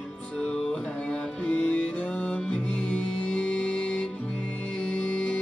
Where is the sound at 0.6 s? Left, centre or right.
Centre.